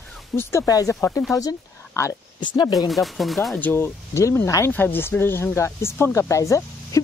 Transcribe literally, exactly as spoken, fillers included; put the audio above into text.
उसका प्राइस है fourteen thousand. और स्नैपड्रैगन का फ़ोन का जो Realme nine five G special edition का इस फ़ोन का प्राइस है।